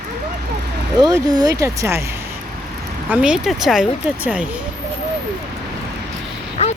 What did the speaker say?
ওই যে ওইটা চাই, আমি এটা চাই, ওইটা চাই।